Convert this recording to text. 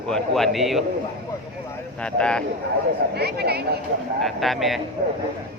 อ้วนอ้วนดีอยู่ หน้าตาแม่